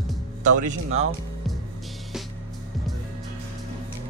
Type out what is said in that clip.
Tá original.